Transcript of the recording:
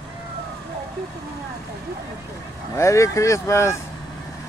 Merry Christmas!